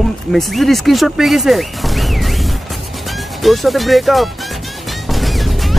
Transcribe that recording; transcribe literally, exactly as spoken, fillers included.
মেসেজের স্ক্রিনশট পেয়ে গেছে, তোর সাথে ব্রেকআপ।